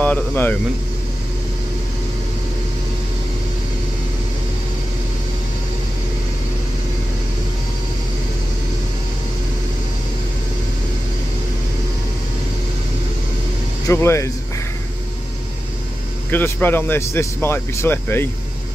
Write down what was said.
At the moment. Trouble is, because I spread on this, this might be slippy.